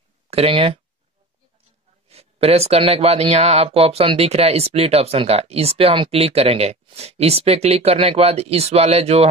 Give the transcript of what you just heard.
करेंगे। प्रेस करने के बाद यहाँ आपको ऑप्शन दिख रहा है स्प्लिट ऑप्शन का, इस पे हम क्लिक करेंगे। इस पे क्लिक करने के बाद इस वाले जो।